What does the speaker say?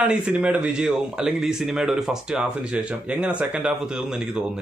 ഈ സിനിമയുടെ വിജയവും അല്ലെങ്കിൽ ഈ സിനിമയുടെ ഒരു ഫസ്റ്റ് ഹാഫിന് ശേഷം എങ്ങനെ സെക്കൻഡ് ഹാഫ് തീർന്ന് എനിക്ക് തോന്നുന്നില്ല.